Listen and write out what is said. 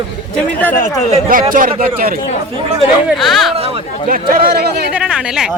വിതരണമാണ് അല്ലേ?